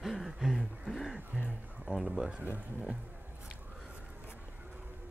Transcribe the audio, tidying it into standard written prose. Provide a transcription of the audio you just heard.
On the bus, man.